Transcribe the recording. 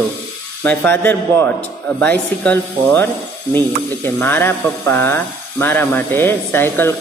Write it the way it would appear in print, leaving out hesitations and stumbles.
My father bought a bicycle for me, એટલે કે મારા પપ્પા મારા માટે સાયકલ.